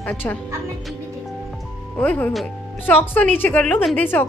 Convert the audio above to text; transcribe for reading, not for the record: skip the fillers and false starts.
अच्छा। अब मैं टीवी देख। ओए होए होए, सॉक्स तो नीचे कर लो, गंदे सॉक्स।